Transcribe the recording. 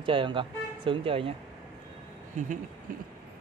Chơi không con? Sướng chơi nha.